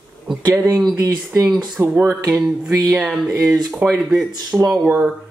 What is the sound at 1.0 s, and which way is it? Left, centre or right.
Speech, right.